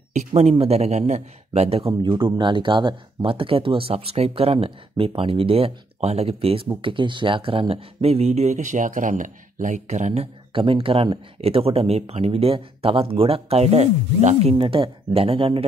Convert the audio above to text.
ඉක්මනින්ම දැනගන්න වැද්දකොම් YouTube නාලිකාව මතක ඇතුව සබ්ස්ක්‍රයිබ් කරන්න. මේ පණිවිඩය ඔයාලගේ Facebook එකේ ෂෙයා කරන්න. මේ වීඩියෝ එක ෂෙයා කරන්න. ලයික් කරන්න, කමෙන්ට් කරන්න. එතකොට මේ පණිවිඩය තවත් ගොඩක් අයට දකින්නට දැනගන්නට.